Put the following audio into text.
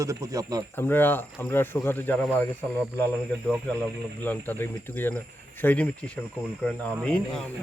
প্রতি আপনার আমরা শোকাতে যারা মারা গেছে, আল্লাহ রাব্বুল আলামিনকে দোয়া করি, আল্লাহ রাব্বুল আলামিন তাদের মৃত্যুকে যেন শহীদ মৃত্যু হিসেবে কবুল করেন, আমিন।